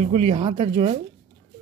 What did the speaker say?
बिल्कुल यहाँ तक जो है।